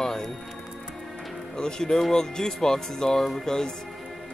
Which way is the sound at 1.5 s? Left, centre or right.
Centre.